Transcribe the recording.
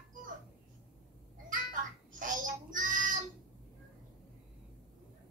Kenapa? Saya.